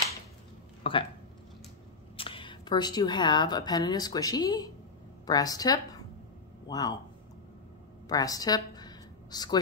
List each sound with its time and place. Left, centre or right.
0.8 s speech: left
2.1 s a woman's voice: centre
8.1 s speech: centre